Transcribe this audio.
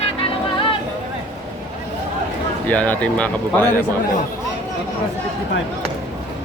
Yan ating mga kababayan, mga boss. 55.